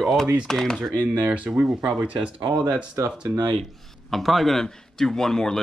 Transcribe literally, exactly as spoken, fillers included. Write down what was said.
All these games are in there, so we will probably test all that stuff tonight. I'm probably gonna do one more